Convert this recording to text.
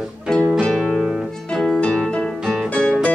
(no speech)